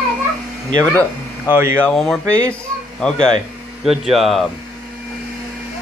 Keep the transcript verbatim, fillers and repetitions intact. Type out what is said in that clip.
Give it up. Oh, you got one more piece? Okay. Good job.